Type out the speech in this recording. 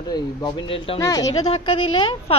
এই ববিন রেলটাও না, এটা ধাক্কা দিলে।